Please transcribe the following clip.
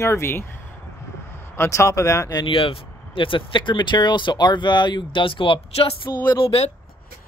RV on top of that, and you have, it's a thicker material, so R value does go up just a little bit.